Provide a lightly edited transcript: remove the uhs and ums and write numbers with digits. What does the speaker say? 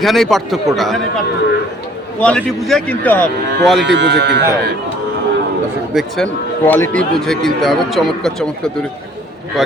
এখানেই পার্থক্যটা। এখানে কোয়ালিটি বুঝে কিনতে হবে। কোয়ালিটি বুঝে কিনতে হবে। দর্শক দেখছেন, কোয়ালিটি বুঝে কিনতে হবে। চমৎকার চমৎকার দূরে।